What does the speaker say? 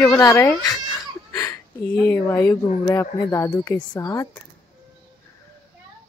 बना रहे हैं। ये वायु घूम रहा है अपने दादू के साथ।